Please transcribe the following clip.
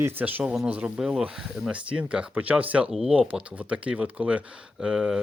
Дивіться, що воно зробило на стінках. Почався лопот. От такий от, коли.